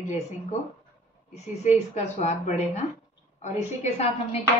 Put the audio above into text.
Dressing को, इसी से इसका स्वाद बढ़ेगा। और इसी के साथ हमने क्या